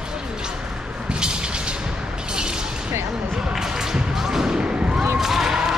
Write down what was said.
Okay, I'm gonna.